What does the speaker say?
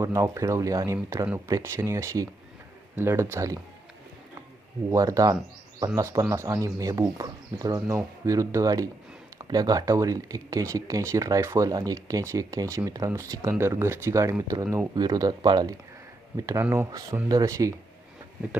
नाव फिरवले आणि मित्रांनो, प्रेक्षणीय अशी लढत झाली. वरदान 50-50 आणि मेहबूब मित्रांनो विरुद्ध गाडी आपल्या घाटावरील 8181 रायफल आणि 8181 मित्रांनो सिकंदर घरची गाडी मित्रांनो विरोधात पळाली. मित्रांनो, सुंदर अशी. मित्र.